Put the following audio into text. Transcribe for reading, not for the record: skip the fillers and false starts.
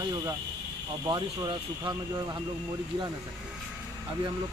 होगा और बारिश हो रहा है, सूखा में जो है हम लोग मोरी गिरा नहीं सकते। अभी हम लोग।